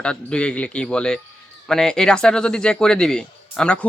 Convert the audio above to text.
হঠাৎ ঢুকে গেলে কি বলে, মানে এই রাস্তাটা যদি যে করে দিবি আমরা খুব।